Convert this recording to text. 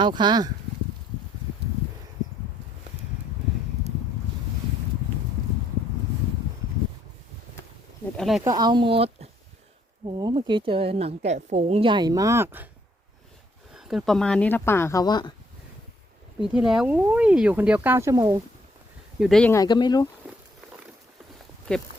เอาค่ะ เห็ดอะไรก็เอาหมด โอ้เมื่อกี้เจอหนังแกะฝูงใหญ่มาก ก็ประมาณนี้ละป่าเขาว่า ปีที่แล้วอุ้ยอยู่คนเดียว9 ชั่วโมง อยู่ได้ยังไงก็ไม่รู้ เก็บ